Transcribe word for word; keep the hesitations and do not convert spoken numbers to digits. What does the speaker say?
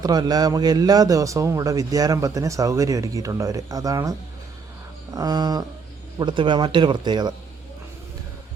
മാത്രമല്ല, നമുക്ക് എല്ലാ ദിവസവും ഇവിടെ വിദ്യാരംഭത്തിന് സൗകര്യം ഒരുക്കിയിട്ടുണ്ട് അവർ. അതാണ് ഇവിടുത്തെ മറ്റൊരു പ്രത്യേകത.